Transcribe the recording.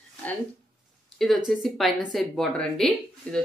And ఇది వచ్చేసి పైన సైడ్ బార్డర్ అండి. ఇది.